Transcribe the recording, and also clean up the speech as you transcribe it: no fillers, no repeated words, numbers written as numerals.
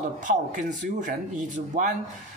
Power consumption is 1.